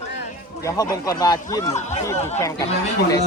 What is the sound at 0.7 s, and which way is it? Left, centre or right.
Speech, centre.